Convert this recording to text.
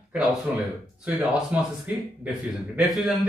ఇక్కడ అవసరం లేదు. సో ఇది ఆస్మాసిస్ కి, డెఫ్యూజన్ కి. డెఫ్యూజన్.